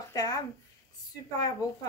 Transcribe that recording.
Portable, super beau.